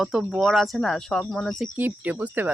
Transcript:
যত বর আছে না সব মনে হচ্ছে কিপটে, বুঝতে পারছ?